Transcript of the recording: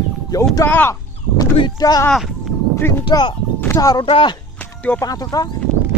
एउटा, दुईटा, तिनवटा, चारवटा, त्यो पाँचवटा।